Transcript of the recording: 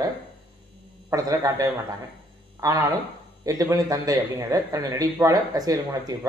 படத்தில் காட்டவே மாட்டாங்க. ஆனாலும் 8 பெண்ணுக்கு தந்தை அப்படிங்கிறத தன்னுடைய நடிப்பால் ரசிகர்கள் உணர்த்தியிருப்பார்.